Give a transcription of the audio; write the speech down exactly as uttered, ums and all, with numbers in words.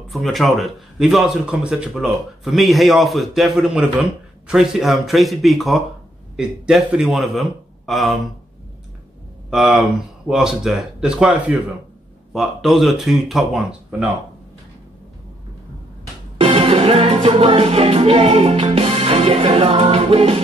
From your childhood? Leave your answer in the comment section below. For me, Hey Arthur is definitely one of them. Tracy, um, Tracy Beaker is definitely one of them. Um, um, what else is there? There's quite a few of them, but those are the two top ones for now. You can learn to work and play and get along with.